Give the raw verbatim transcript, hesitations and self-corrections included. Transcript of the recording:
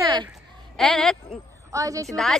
É, né? Ó, a gente Cidade.